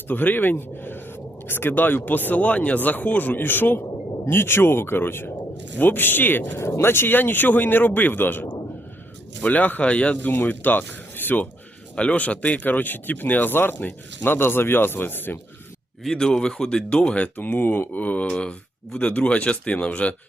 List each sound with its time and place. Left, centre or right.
0.1 s speech: left
6.6 s speech: left
9.4 s speech: left
10.2 s speech: left
11.9 s speech: left
13.7 s speech: left
14.3 s speech: left
16.1 s speech: centre
17.3 s speech: left